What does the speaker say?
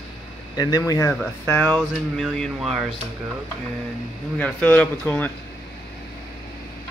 And then we have 1,000 million wires to hook up, and then we got to fill it up with coolant.